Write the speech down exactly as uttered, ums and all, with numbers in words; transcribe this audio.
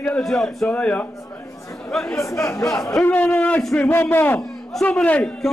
Get the job, so there you are. Who want an ice cream? One more. Somebody.